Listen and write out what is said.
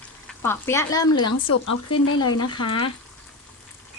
เปาะเปี๊ยะเริ่มเหลืองสุกเอาขึ้นได้เลยนะคะ